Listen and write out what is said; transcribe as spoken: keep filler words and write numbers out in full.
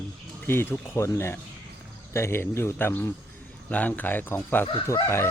ที่ทุกคนเนี่ย จะเห็นอยู่ตาม ร้านขายของฝากทั่วๆไป